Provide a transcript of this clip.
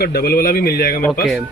Double वाला भी मिल जाएगा मेरे पास।